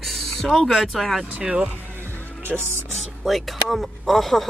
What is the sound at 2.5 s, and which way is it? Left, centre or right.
Speech, right.